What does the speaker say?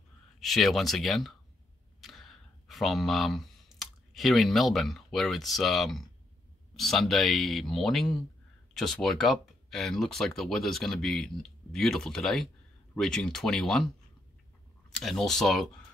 Share once again from here in Melbourne, where it's Sunday morning. Just woke up and looks like the weather's going to be beautiful today, reaching 21. And also